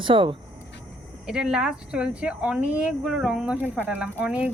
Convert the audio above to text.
সব। এটা লাস্ট চলছে, অনেকগুলো রং মশাল ফাটালাম, অনেক।